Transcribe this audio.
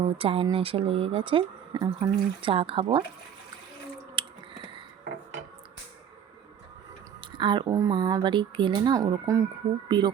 চায়ের নেশা লেগে গেছে, এখন চা খাবো। আর ও মামা বাড়ি গেলে না ওরকম খুব বিরক্ত।